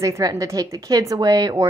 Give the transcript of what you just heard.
They threaten to take the kids away, or